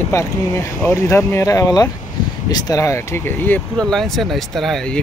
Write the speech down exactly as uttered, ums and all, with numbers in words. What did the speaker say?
Parking में। और इधर मेरा वाला इस तरह है, ठीक है। ये पूरा लाइन से ना इस तरह है ये।